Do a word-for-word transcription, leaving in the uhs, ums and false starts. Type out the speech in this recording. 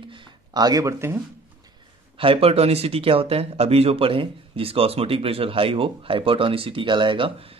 आगे बढ़ते हैं। हाइपरटोनिसिटी क्या होता है? अभी जो पढ़े, जिसका osmotic pressure high हो हाइपरटोनिसिटी कहलाएगा।